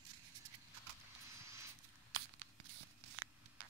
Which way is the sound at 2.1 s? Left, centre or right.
Right.